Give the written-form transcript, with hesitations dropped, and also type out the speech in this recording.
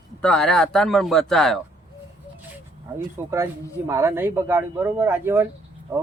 તો અરે હતા ને મને બચાયો. આવી છોકરાની જિંદગી મારા નહીં બગાડવી, બરોબર? આજીવન. હવે.